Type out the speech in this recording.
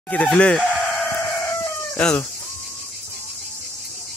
Έρχεται, φίλε. Έλα εδώ.